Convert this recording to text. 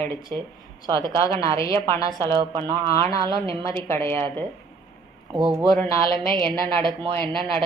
ஆயிடுச்சு. ஸோ அதுக்காக நிறைய பணம் செலவு பண்ணோம். ஆனாலும் நிம்மதி கிடையாது. ஒவ்வொரு நாளுமே என்ன நடக்குமோ என்ன.